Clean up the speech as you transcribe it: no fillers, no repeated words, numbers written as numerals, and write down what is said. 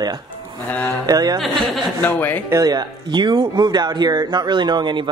Ilya? Ilya? No way. Ilya, you moved out here not really knowing anybody.